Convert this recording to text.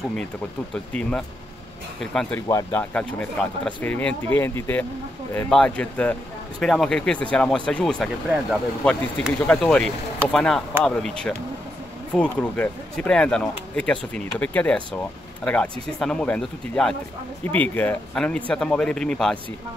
Meet con tutto il team per quanto riguarda calciomercato, trasferimenti, vendite, budget. Speriamo che questa sia la mossa giusta, che prenda, porti questi giocatori, Fofana, Pavlovic, Füllkrug, si prendano e che adesso finito, perché adesso, ragazzi, si stanno muovendo tutti gli altri. I big hanno iniziato a muovere i primi passi.